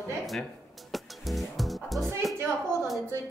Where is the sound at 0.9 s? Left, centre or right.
Centre.